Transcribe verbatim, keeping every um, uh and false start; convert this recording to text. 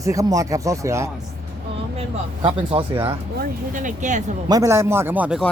ซื้อคำมอดครับซอเสือ อ๋อแม่นบอก ครับเป็นซอเสือ โอ้ยให้จังได๋แก้ซะบ่ ไม่เป็นไรมอดกับมอดไปก่อน.